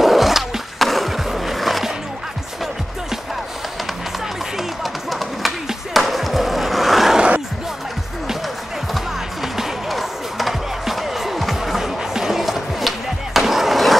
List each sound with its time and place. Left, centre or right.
0.0 s skateboard: centre
4.6 s a sound: centre
8.9 s music: centre